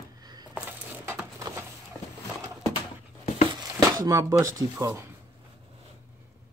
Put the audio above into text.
This is my bus depot.